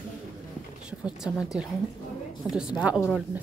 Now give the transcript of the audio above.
شوفوا الثمن ديالهم، هادو 7 اورو البنات.